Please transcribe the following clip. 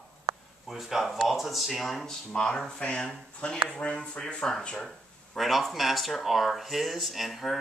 We've got vaulted ceilings, modern fan, plenty of room for your furniture. Right off the master are his and her.